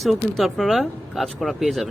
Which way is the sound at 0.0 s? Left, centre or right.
Centre.